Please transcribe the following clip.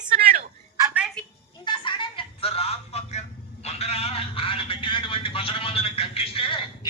ఇస్తున్నాడు అబ్బాయి ఇంత సడన్ గా. ముందర ఆయన పెట్టినటువంటి పసర మందుని కక్కిస్తే.